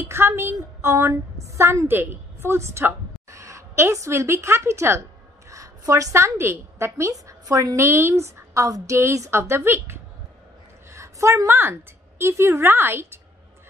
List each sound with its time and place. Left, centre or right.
0.1 s a woman's voice: right
7.8 s a woman's voice: right
8.9 s a woman's voice: right
10.9 s a sound: right
12.2 s a woman's voice: right